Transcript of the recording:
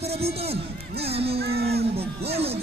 Perebutan, namun bergol.